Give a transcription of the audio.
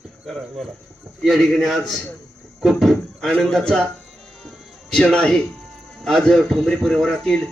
या ठिकाणी आज खूप आनंदाचा क्षण आहे. आज ठोंबरे परिवारातील.